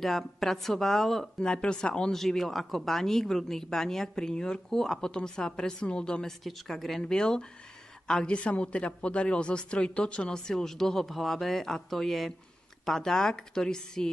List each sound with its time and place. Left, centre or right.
0.0 s speech: centre
1.4 s speech: centre
2.1 s speech: centre
6.4 s speech: centre
7.0 s speech: centre